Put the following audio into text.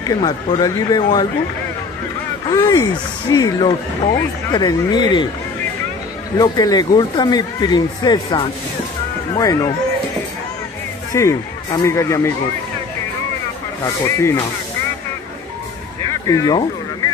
¿Qué más? Por allí veo algo. ¡Ay, sí! Los postres, mire. Lo que le gusta a mi princesa. Bueno, sí, amigas y amigos. La cocina. ¿Y yo?